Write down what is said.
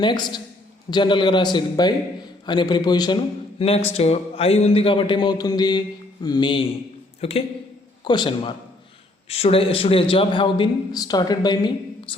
Next జనరల్గా రాసేది by అనే preposition. Next I ఉంది కాబట్టి ఏమవుతుంది? Me. Okay, question mark. Should a job have been started by me? So